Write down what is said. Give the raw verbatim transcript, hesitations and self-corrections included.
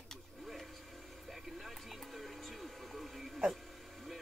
Was Rex back in nineteen thirty-two, for those of you who Oh.